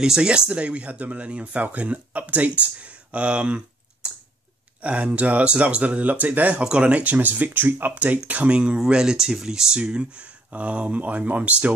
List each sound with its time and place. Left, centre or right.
0.0 s speech: centre
6.6 s speech: centre